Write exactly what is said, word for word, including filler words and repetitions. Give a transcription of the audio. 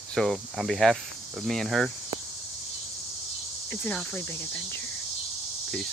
So on behalf of me and her, It's an awfully big adventure. Peace.